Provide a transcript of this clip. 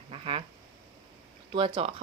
นะคะ ตัวเจาะ